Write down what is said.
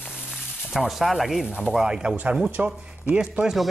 Echamos sal aquí, tampoco hay que abusar mucho. Y esto es lo que